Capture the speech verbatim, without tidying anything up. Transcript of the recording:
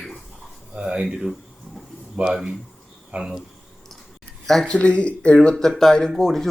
അതിന്റെ ഒരു ഭാവി കാണുന്നത്? ആക്ച്വലി എഴുപത്തെട്ടായിരം കോടി.